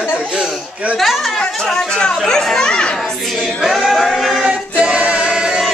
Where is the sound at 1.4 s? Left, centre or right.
Centre.